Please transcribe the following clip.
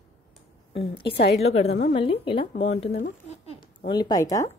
ఈ సైడ్లో కడదామా మళ్ళీ? ఇలా బాగుంటుందేమో. ఓన్లీ పైకా?